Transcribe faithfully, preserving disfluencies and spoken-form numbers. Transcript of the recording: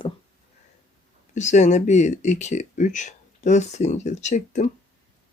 Üzerine bir, iki, üç, dört zincir çektim.